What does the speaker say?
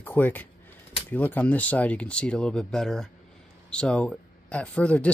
Quick, if you look on this side, you can see it a little bit better. So at further